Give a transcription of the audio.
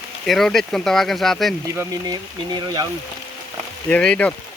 Erodit kung tawagan sa atin. Di ba miniro yan? Eridot.